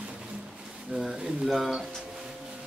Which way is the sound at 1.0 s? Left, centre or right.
Centre.